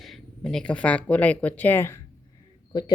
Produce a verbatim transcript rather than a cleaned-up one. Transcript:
วันนี้ก็ฝากกดไลค์กดแชร์ กดกระ